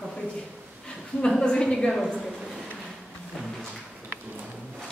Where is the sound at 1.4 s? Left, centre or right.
Centre.